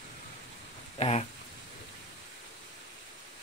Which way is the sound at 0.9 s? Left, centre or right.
Left.